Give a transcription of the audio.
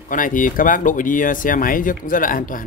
Con này thì các bác đội đi xe máy chứ cũng rất là an toàn.